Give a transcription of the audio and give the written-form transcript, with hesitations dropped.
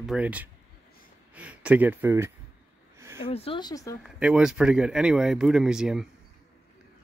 Bridge to get food. It was delicious though. It was pretty good. Anyway, Buddha Museum.